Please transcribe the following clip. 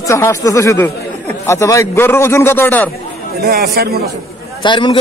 আচ্ছা, হাসতেছে শুধু। আচ্ছা ভাই, গরুর ওজন কত ওটার? 4 মণ। 4 মণ।